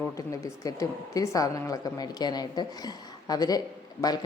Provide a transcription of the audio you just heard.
റൂട്ടിൽ നിന്ന് ബിസ്ക്കറ്റും ഒത്തിരി സാധനങ്ങളൊക്കെ മേടിക്കാനായിട്ട് അവർ.